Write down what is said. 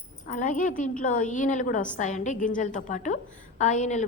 అలాగే దీంట్లో ఈనెలు కూడా వస్తాయండి గింజలతో పాటు. ఆ ఈనెలు.